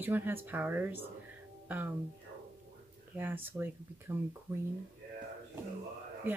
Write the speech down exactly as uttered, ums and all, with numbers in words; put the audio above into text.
Each one has powers. Um, yeah, so they could become queen. Yeah.